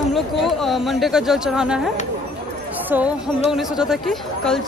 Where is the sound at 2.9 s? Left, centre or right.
Centre.